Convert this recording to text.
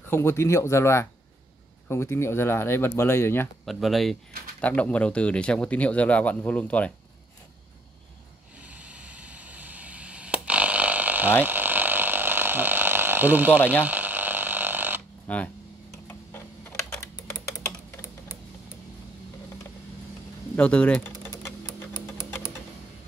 Không có tín hiệu ra loa. Không có tín hiệu ra loa. Đây bật play rồi nhá. Bật play tác động vào đầu từ để xem có tín hiệu ra loa, vặn volume to này. Đấy. Volume to này nhá. Này. Đầu từ đây.